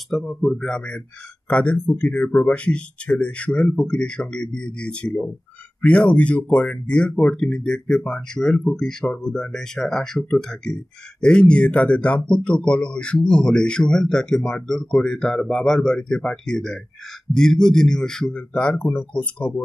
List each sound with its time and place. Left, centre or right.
0.1 s a man's voice: centre; by 19.6 s left